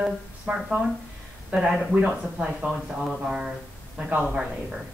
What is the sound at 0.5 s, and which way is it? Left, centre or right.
Speech, centre.